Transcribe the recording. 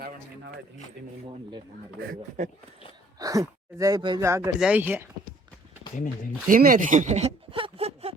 જય ભાઈ આગળ જાય છે. ધીમે ધીમે. ધીમે ધીમે.